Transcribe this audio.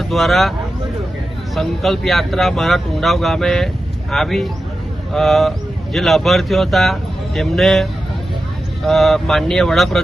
દ્વારા સંકલ્પ યાત્રા મારા ટુંડાવ ગામે આવી. જે લાભાર્થીઓ હતા તેમને માનનીય વડાપ્રધાન.